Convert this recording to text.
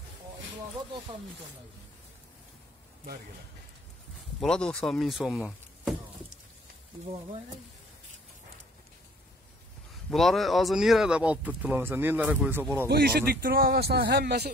Bular 90 ming so'mdan. Bargilar. Bular 90 ming so'mdan. Bular Buları hozir nerede olib turibdilar mesela? Nerelere qo'ysa bo'ladi? Bu işi dik turgan ağaçların hammasi.